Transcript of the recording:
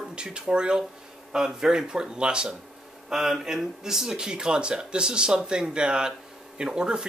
Tutorial, very important lesson. And this is a key concept. This is something that in order for